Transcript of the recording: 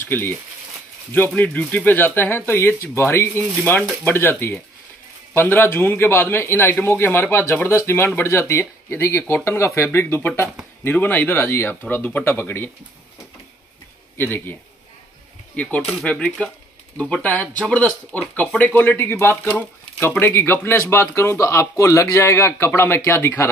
के लिए जो अपनी ड्यूटी पे जाते हैं तो ये भारी इन डिमांड बढ़ जाती है। 15 जून के बाद में इन आइटमों की हमारे पास जबरदस्त डिमांड बढ़ जाती है। ये देखिए कॉटन का फैब्रिक दुपट्टा, निरूपणा इधर आ जाइए आप, थोड़ा दुपट्टा पकड़िए। ये देखिए ये कॉटन फैब्रिक का दुपट्टा है, जबरदस्त। और कपड़े क्वालिटी की बात करूं, कपड़े की गपनेस बात करूं तो आपको लग जाएगा कपड़ा मैं क्या दिखा रहा।